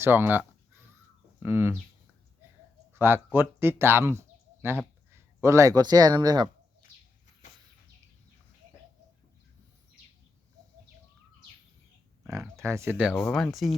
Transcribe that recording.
ช่องแล้ว ฝากกดติดตามนะครับ กดไลค์กดแชร์นำด้วยครับ ถ่ายเสร็จแล้วประมาณ 4